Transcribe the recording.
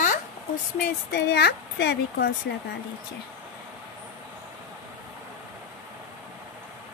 उसमें इस तरह आप फेविकॉल्स लगा लीजिए।